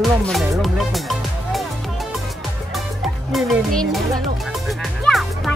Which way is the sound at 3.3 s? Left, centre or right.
Centre.